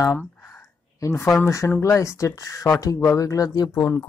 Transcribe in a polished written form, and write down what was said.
নাম, ইনফরমেশনগুলো স্টেট সঠিকভাবে এগুলো দিয়ে পূরণ।